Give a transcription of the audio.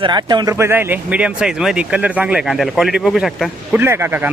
58 रुपये जायले. Medium size मध्ये, colour चांगला आहे कांद्याला, क्वालिटी बघू शकता. कुठला आहे काका कांदा?